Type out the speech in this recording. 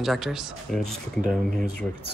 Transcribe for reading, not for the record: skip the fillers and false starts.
Injectors? Yeah, just looking down here so I could